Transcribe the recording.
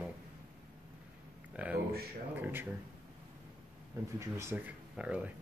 And future. And futuristic. Not really.